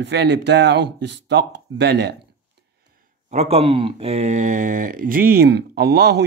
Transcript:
الفعل بتاعه استقبل. رقم جيم، الله.